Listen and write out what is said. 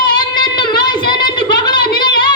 ಹೆಣ್ಣನ್ನು ಮನುಷ್ಯನೆಂದು ಬೊಗಳ ನಿನಗೆ.